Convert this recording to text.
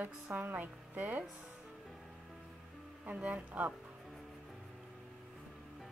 Looks something like this, and then up.